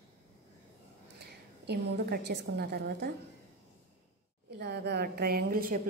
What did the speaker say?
ఈ మూడు కట్ చేసుకున్న తర్వాత ఇలాగా ట్రయాంగిల్ షేప్లో.